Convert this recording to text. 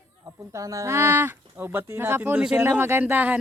Punta na. Ah, O, batiin natin doon si nakapunit sila ano. magandahan.